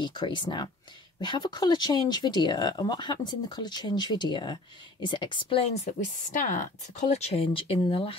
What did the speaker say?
Crease now. We have a colour change video, and what happens in the colour change video is it explains that we start the colour change in the last